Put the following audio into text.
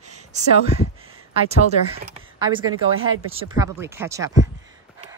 So I told her I was going to go ahead, but she'll probably catch up.